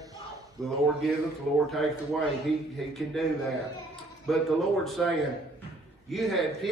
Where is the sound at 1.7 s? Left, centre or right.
Centre.